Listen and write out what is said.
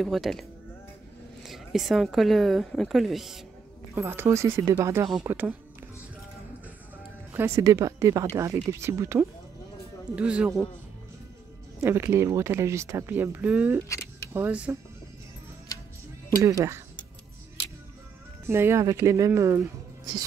Bretelles. Et c'est un col V. On va retrouver aussi ces débardeurs en coton. Donc là, c'est des débardeurs avec des petits boutons. 12 euros. Avec les bretelles ajustables. Il y a bleu, rose ou le vert. D'ailleurs, avec les mêmes tissus.